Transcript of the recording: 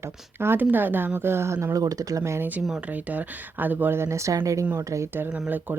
ആദ്യം നമുക്ക് നമ്മൾ കൊടുത്തിട്ടുള്ള മാനേജിങ് മോഡറേറ്റർ, അതുപോലെ തന്നെ സ്റ്റാൻഡേർഡിങ് മോഡറേറ്റർ, നമ്മൾ.